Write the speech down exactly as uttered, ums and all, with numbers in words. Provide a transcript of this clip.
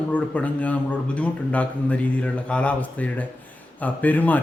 നമ്മളോട് പിണങ്ങുക, നമ്മളോട് ബുദ്ധിമുട്ടുണ്ടാക്കുന്ന രീതിയിലുള്ള കാലാവസ്ഥയുടെ ആ, പെരുമാറ്റം.